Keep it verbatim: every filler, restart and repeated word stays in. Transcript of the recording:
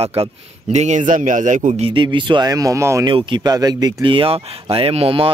Ndenge Nzambe azali koguider biso, à un moment on est occupé avec des clients, à un moment.